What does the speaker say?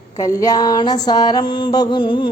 కళ్యాణ సారంబగున్.